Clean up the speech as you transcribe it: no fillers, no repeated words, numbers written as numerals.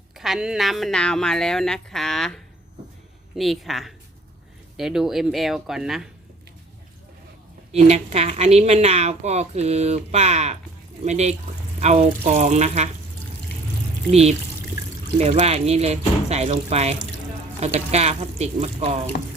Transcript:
คั้นน้ำมะนาวมาแล้วนะคะ นี่ค่ะ เดี๋ยวดู ml ก่อนนะ นี่นะคะ อันนี้มะนาวก็คือป้าไม่ได้เอากองนะคะ บีบแบบว่าอย่างนี้เลยใส่ลงไป เอาตะกร้าพลาสติกมากอง